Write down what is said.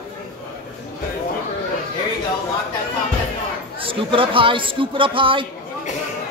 There you go. Lock that top left arm. Scoop it up high, scoop it up high.